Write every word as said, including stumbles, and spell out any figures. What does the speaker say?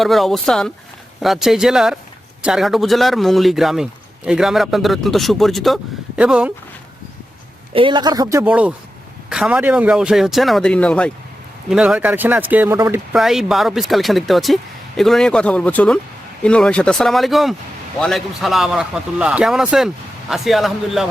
পর্বের অবস্থান রাজশাহী জেলার চারঘাট উপজেলার মুংলি গ্রামে। এই গ্রামের আপনাদের অত্যন্ত সুপরিচিত এবং এই এলাকার সবচেয়ে বড় খামারি এবং ব্যবসায়ী হচ্ছেন আমাদের ইন্নাল ভাই। ইন্নাল ভাইয়ের কালেকশনে আজকে মোটামুটি প্রায় বারো পিস কালেকশন দেখতে পাচ্ছি। এগুলো নিয়ে কথা বলবো, চলুন ইন্নাল ভাইয়ের সাথে। আসসালামু আলাইকুম। ওয়ালাইকুম সালাম রহমতুল্লাহ। কেমন আছেন? আছি আলহামদুলিল্লাহ।